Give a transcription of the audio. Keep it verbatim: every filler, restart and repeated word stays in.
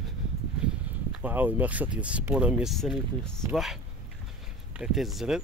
وعاود ما خصها ديال ال sport مية السنة في الصباح تيزرد.